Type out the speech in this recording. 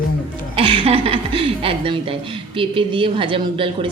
একদমই তাই, পেঁপে দিয়ে ভাজা মুগ ডাল করে।